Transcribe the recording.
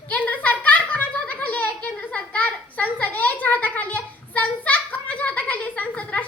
केंद्र सरकार कोणाच्या हाताखाली आहे? केंद्र सरकार संसदेच्या हाताखाली आहे. संसद कोणाच्या हाताखाली आहे? संसद.